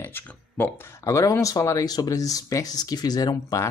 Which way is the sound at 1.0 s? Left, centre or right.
Left.